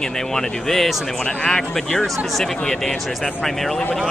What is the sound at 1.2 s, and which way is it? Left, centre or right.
Speech, left.